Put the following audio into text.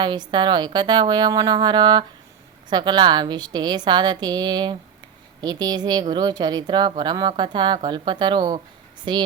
विस्तार एकता होय मनोहर सकलाभीष्टे साधती. इति श्री गुरुचरित्र परमकथा कल्पतरू. श्री.